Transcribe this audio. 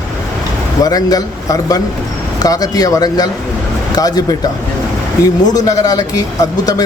Warangal urban, Kakatiya Warangal, Kazipet ఈ మూడు నగరాలకి అద్భుతమైన.